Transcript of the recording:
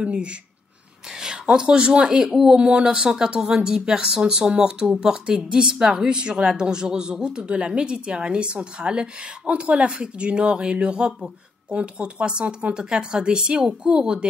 L'ONU. Entre juin et août, au moins 990 personnes sont mortes ou portées disparues sur la dangereuse route de la Méditerranée centrale entre l'Afrique du Nord et l'Europe, contre 334 décès au cours des